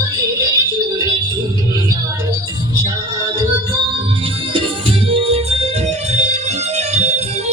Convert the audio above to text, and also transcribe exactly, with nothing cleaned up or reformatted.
এসো হে সুন্দর স্বাগতম।